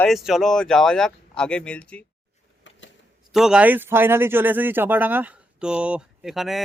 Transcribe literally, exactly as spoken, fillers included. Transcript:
Guys চলো যাওয়া যাক, আগে মিলছি। তো গাইস ফাইনালি চলে এসেছি চাঁপাডাঙ্গা। তো এখানে।